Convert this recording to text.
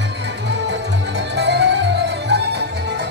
(no speech)